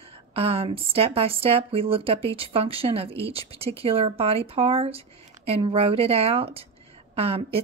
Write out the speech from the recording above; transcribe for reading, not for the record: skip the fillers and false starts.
Step by step, we looked up each function of each particular body part and wrote it out.